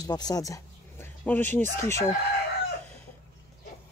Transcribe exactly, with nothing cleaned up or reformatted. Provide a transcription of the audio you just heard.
Dwa wsadzę. Może się nie skiszą.